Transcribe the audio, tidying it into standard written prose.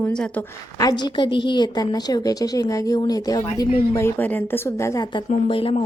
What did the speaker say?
जातो. आजी कधीही येताना शेवग्याच्या शेंगा घेऊन येते. अगदी मुंबईपर्यंत सुद्धा जातात. मुंबईला.